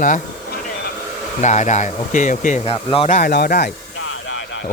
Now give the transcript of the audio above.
นะ ได้ได้โอเคโอเคครับ รอได้รอได้ ได้ได้ได้